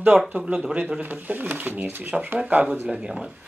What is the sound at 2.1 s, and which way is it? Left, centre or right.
Speech, centre.